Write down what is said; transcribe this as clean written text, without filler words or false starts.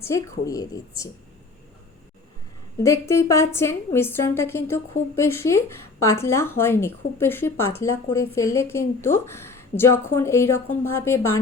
ঘুরিয়ে দিচ্ছি। দেখতেই পাচ্ছেন মিশ্রণটা কিন্তু খুব বেশি পাতলা হয়নি। খুব বেশি পাতলা করে ফেললে কিন্তু যখন এই রকমভাবে।